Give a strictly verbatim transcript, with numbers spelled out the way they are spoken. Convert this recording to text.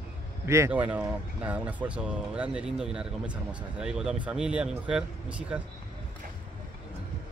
Bien. Pero bueno, nada, un esfuerzo grande, lindo y una recompensa hermosa. Estar ahí con toda mi familia, mi mujer, mis hijas.